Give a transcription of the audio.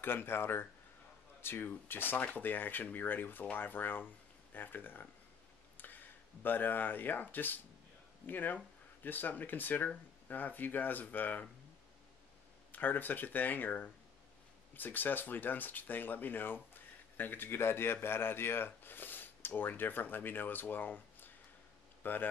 gunpowder to cycle the action and be ready with a live round after that. But yeah, just, you know, just something to consider. If you guys have heard of such a thing or successfully done such a thing, let me know. I think it's a good idea, bad idea, or indifferent, let me know as well. But